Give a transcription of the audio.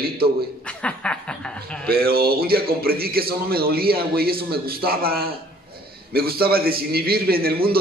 Güey. Pero un día comprendí que eso no me dolía, güey, eso me gustaba. Me gustaba desinhibirme en el mundo.